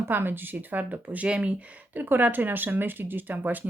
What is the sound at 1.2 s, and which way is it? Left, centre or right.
Speech, centre.